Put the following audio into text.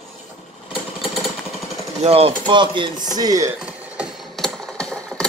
Y'all fucking see it.